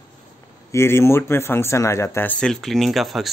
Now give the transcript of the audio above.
ये रिमोट में फंक्शन आ जाता है, सेल्फ क्लीनिंग का।